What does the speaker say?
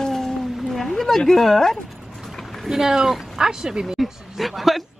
Yeah, you look good. You know, I shouldn't be mean. What?